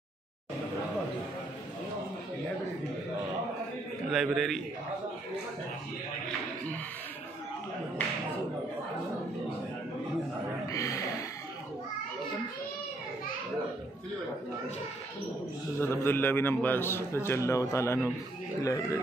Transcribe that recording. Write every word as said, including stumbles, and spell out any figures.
Library. हज़रत अब्दुल्ला बिन अब्बास रज़ियल्लाहु ताला अन्हु की लाइब्रेरी।